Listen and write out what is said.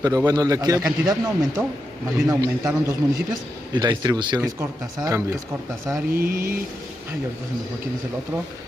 Pero bueno, la cantidad no aumentó, más bien aumentaron dos municipios. Y la distribución que es Cortázar, y... Ay, ahorita se me fue quién es el otro.